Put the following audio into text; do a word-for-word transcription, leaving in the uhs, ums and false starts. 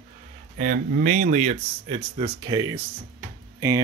And mainly it's, it's this case. And